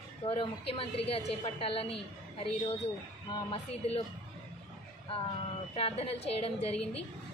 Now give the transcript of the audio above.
గౌరవ ముఖ్యమంత్రిగా చేపట్టాలని మరి ఈరోజు మా మసీదులో ప్రార్థనలు చేయడం జరిగింది.